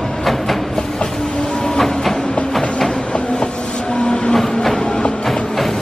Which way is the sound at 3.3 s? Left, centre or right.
Left.